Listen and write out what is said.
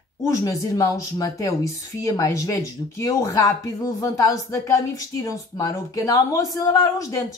Os meus irmãos, Mateo e Sofia, mais velhos do que eu, rápido levantaram-se da cama e vestiram-se, tomaram o pequeno almoço e lavaram os dentes.